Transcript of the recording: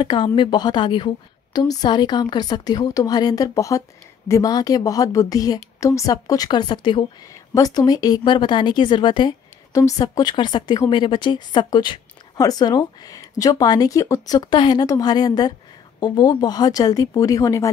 काम में बहुत आगे हो, तुम सारे काम कर सकते हो, तुम्हारे अंदर बहुत दिमाग है, बहुत बुद्धि है, तुम सब कुछ कर सकते हो। बस तुम्हें एक बार बताने की ज़रूरत है, तुम सब कुछ कर सकते हो मेरे बच्चे, सब कुछ। और सुनो, जो पाने की उत्सुकता है ना तुम्हारे अंदर, वो बहुत जल्दी पूरी होने वाली।